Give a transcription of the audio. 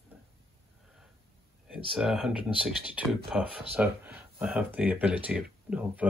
It's 162 puff, so I have the ability of